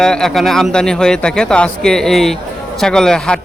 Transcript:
এখানে আমদানি হয়ে থাকে। তো আজকে এই ছাগলের হাট।